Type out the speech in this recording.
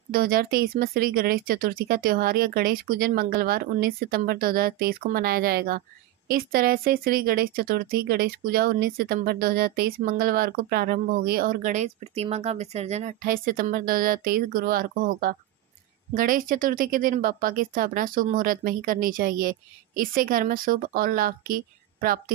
2023 में श्री गणेश चतुर्थी का त्यौहार या गणेश पूजन मंगलवार 19 सितंबर 2023 को मनाया जाएगा। इस तरह से श्री गणेश चतुर्थी गणेश पूजा 19 सितंबर 2023 मंगलवार को प्रारंभ होगी और गणेश प्रतिमा का विसर्जन 28 सितंबर 2023 गुरुवार को होगा। गणेश चतुर्थी के दिन बप्पा की स्थापना शुभ मुहूर्त में ही करनी चाहिए। इससे घर में शुभ और लाभ की प्राप्ति।